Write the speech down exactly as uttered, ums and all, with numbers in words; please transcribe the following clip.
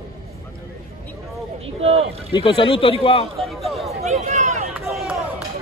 Nico! Nico, saluto di qua.